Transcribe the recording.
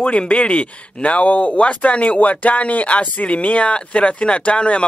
2 na wastani wa tani asilimia 35 ya.